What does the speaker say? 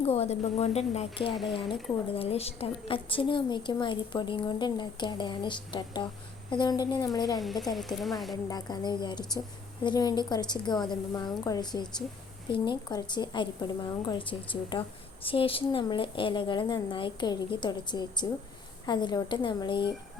ഗോതമ്പും കൊണ്ട് ഉണ്ടാക്കിയ അടയാണ് കൂടുതൽ ഇഷ്ടം. അച്ഛനും അമ്മയ്ക്കും അരിപ്പൊടിയും കൊണ്ട് ഉണ്ടാക്കിയ അടയാണ് ഇഷ്ടം കേട്ടോ. അതുകൊണ്ട് തന്നെ നമ്മൾ രണ്ട് തരത്തിലും അട ഉണ്ടാക്കാമെന്ന് വിചാരിച്ചു. അതിനുവേണ്ടി കുറച്ച് ഗോതമ്പ് മാവും കുഴച്ച് വെച്ചു. പിന്നെ കുറച്ച് അരിപ്പൊടി മാവും കുഴച്ച് വെച്ചു കേട്ടോ. ശേഷം നമ്മൾ ഇലകൾ നന്നായി കഴുകി തുടച്ച് വെച്ചു. അതിലോട്ട് നമ്മൾ ഈ